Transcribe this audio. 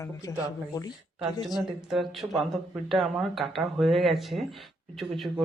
কপির তরকারি। করি। তার জন্য দেখতে পাচ্ছ বাঁধাকপিটা আমার কাটা হয়ে গেছে কুচো কুচো।